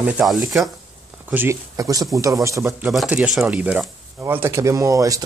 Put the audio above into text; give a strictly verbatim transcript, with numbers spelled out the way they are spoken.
Metallica, così a questo punto la vostra bat- la batteria sarà libera. Una volta che abbiamo estratto